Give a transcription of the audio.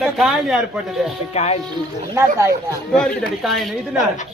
Coin யார் போட்டது? என்ன காயினா? இதோ இருக்குதடி காயின். இதுனா?